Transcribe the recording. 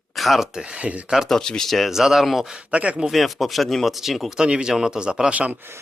Karty. Karty oczywiście za darmo. Tak jak mówiłem w poprzednim odcinku, kto nie widział, no to zapraszam.